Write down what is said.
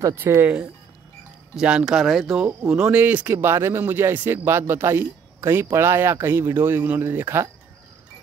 अच्छे जानकार है, तो उन्होंने इसके बारे में मुझे ऐसी एक बात बताई, कहीं पढ़ा या कहीं वीडियो उन्होंने देखा।